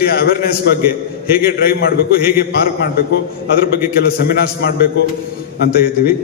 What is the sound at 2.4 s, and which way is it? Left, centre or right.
A man's voice, left.